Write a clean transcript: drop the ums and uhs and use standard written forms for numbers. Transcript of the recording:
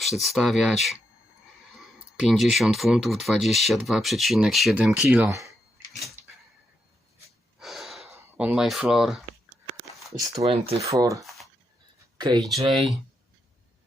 Przedstawiać. 50 funtów, 22,7 kg. On my floor is 24 kg.